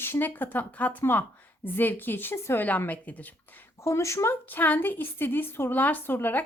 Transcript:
İşine katma zevki için söylenmektedir. Konuşma kendi istediği sorular sorularak.